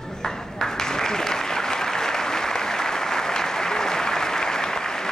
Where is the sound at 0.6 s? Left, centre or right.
Centre.